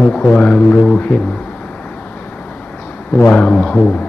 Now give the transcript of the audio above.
ความรู้เห็น วางหู